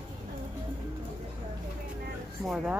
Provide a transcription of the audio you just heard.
More of that.